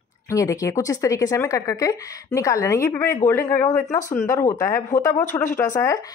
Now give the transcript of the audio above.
ये देखिए कुछ इस तरीके से हमें कट करके निकाल लेना है। ये paper golden colour का होता है, इतना सुंदर होता है, होता बहुत छोटा छोटा सा है।